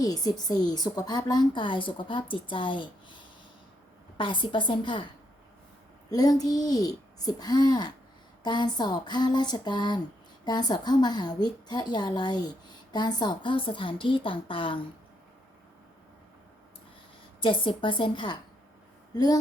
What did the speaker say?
14 สุขภาพร่างกาย สุขภาพจิตใจ 80%ค่ะ เรื่องที่ 15 การสอบข้าราชการ การสอบเข้ามหาวิทยาลัย การสอบเข้าสถานที่ต่างๆ 70%ค่ะ เรื่อง